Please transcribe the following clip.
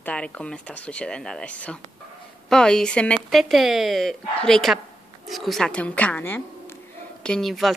Come sta succedendo adesso. Poi se mettete pure i scusate, un cane che ogni volta.